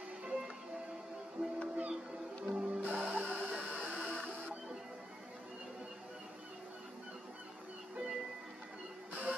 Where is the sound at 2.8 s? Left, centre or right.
Right.